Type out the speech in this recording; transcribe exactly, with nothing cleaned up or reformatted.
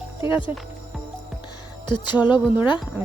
ঠিক আছে? তো চলো বন্ধুরা, আমি।